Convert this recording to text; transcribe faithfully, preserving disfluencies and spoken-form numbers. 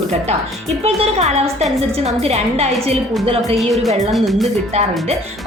കേട്ടോ. ഇപ്പോഴത്തെ ഒരു കാലാവസ്ഥ അനുസരിച്ച് നമുക്ക് രണ്ടാഴ്ചയിൽ കൂടുതലൊക്കെ ഈ ഒരു വെള്ളം നിന്ന് കിട്ടാറുണ്ട്.